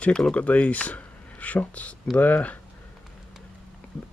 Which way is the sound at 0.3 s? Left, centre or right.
Left.